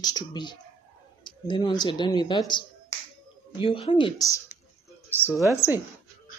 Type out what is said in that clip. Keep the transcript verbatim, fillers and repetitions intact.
To be. And then once you're done with that, you hang it. So that's it.